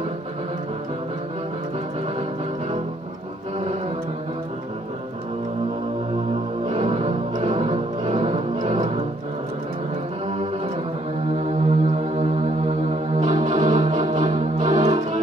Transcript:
(no speech)